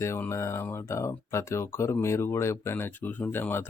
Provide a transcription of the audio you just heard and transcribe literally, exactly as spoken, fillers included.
ఉన్నదన్నమాట. ప్రతి ఒక్కరు మీరు కూడా ఎప్పుడైనా చూసుంటే మాత్రం.